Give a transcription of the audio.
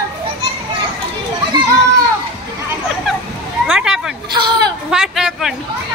What happened? What happened?